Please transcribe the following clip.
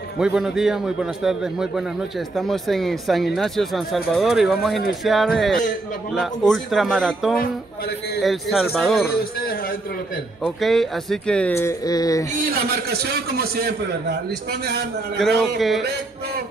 Muy buenos días, muy buenas tardes, muy buenas noches. Estamos en San Ignacio, San Salvador, y vamos a iniciar la ultramaratón El Salvador. Ok, así que y la marcación como siempre, ¿verdad? Listones creo que